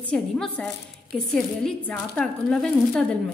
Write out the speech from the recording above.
Di Mosè che si è realizzata con la venuta del